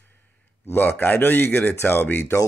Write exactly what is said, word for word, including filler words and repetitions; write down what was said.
Look, I know you're gonna tell me, don't